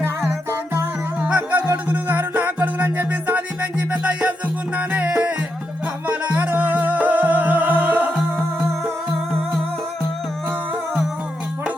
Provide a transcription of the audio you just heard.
అక్క కొడుకులు గారు నా కొడుకులు అని చెప్పి సాది పెంచి పెద్ద చేసుకున్నానే అవ్వలారో.